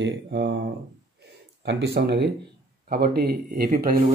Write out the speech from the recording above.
కనిపిస్తూ ఉన్నది. కాబట్టి ఏపీ ప్రజలు.